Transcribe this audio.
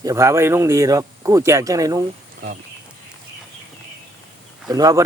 อย่าพาไปนุ่งดีดอกกู้แจกจังไดนุ่ง ครับ เห็นว่าบ่